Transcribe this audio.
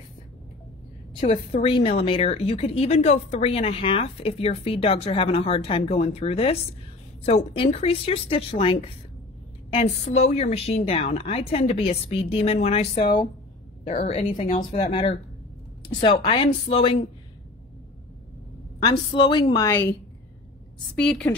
To a 3 millimeter. You could even go 3.5 if your feed dogs are having a hard time going through this. So increase your stitch length and slow your machine down. I tend to be a speed demon when I sew, or anything else for that matter. So I'm slowing my speed control.